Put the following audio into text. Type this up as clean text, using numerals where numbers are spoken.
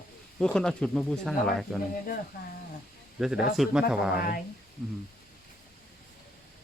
ว่าคนเอาชุดมาบูชาหลายตัวนี้ เด้อค่ะ เดี๋ยวจะได้เอาชุดมาถวาย อืม